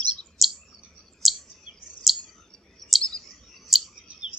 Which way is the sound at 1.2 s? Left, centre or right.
Centre.